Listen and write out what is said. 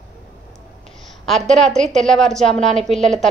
అర్ధరాత్రి తెల్లవారుజామున అని పిల్లల.